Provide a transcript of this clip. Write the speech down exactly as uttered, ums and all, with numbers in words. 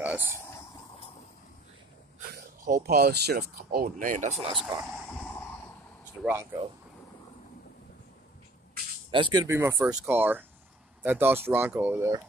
Guys. Whole pile of shit of... Oh, man, that's a nice car. It's the Durango. That's gonna be my first car. That Dodge Durango over there.